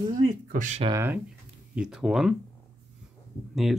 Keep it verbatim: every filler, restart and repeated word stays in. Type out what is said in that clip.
Ritkaság itthon. Nézd.